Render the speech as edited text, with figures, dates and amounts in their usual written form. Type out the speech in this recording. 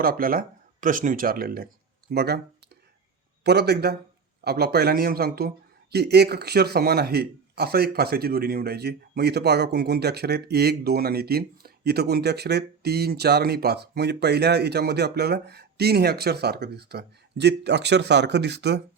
आपल्याला प्रश्न विचारलेले आहेत. बघा, परत एकदा आपला पहिला नियम सांगतो की एक अक्षर समान आहे असा एक फास्याची जोडी निवडायची. मग इथं बघा कोणकोणते अक्षर आहेत, 1, 2 आणि 3. इथं कोणते अक्षर आहेत, 3, 4 आणि 5. म्हणजे पहिल्या याच्यामध्ये आपल्याला 3 हे अक्षर सारखं दिसतं. जे अक्षर सारखं दिसतं.